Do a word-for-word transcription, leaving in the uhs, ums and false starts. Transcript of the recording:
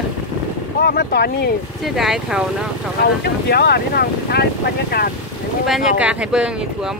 พ่อมาตอนนี้ เสียดายเขาเนาะเขา เขาเขียวๆอ่ะพี่น้องท้ายบรรยากาศ ที่บรรยากาศให้เบิ่งนี่ท่วม